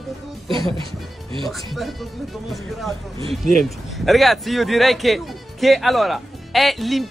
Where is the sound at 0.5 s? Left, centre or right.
Centre.